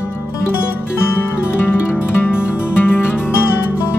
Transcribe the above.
(no speech)